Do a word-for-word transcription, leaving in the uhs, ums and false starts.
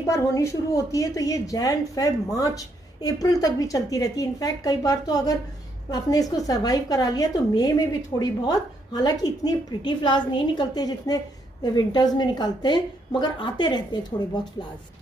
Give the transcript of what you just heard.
बार होनी शुरू होती है तो ये जैन, फेब, मार्च, अप्रैल तक भी चलती रहती है। इनफैक्ट कई बार तो अगर आपने इसको सर्वाइव करा लिया तो मई में भी थोड़ी बहुत, हालांकि इतनी प्रिटी फ्लावर्स नहीं निकलते जितने विंटर्स में निकलते हैं, मगर आते रहते हैं थोड़े बहुत फ्लावर्स।